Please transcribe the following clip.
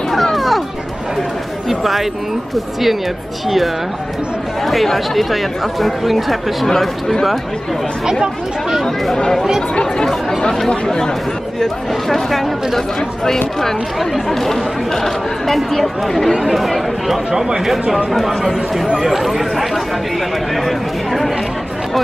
Ah, die beiden posieren jetzt hier. Ava steht da jetzt auf dem grünen Teppich und läuft drüber. Einfach durchgehen. Ich weiß gar nicht, ob ihr das gut sehen könnt. Danke dir. Schau mal her, zum mal ein bisschen näher.